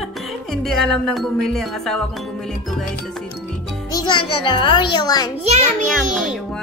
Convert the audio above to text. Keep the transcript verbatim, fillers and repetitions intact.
Hindi alam nang bumili. Ang asawa kong bumili to, guys, sa Sydney. These ones are the Oreo ones. Yummy! Oreo.